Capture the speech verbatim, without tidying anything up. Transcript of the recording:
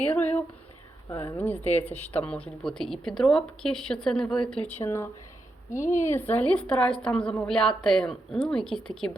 Вірою. Мені здається, що там можуть бути і підробки, що це не виключено. І взагалі стараюсь там замовляти, ну, якісь такі.